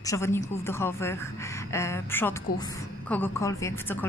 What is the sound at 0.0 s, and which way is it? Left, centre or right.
A woman's voice, centre.